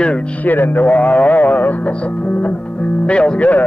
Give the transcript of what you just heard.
Huge shit into our arms. Feels good.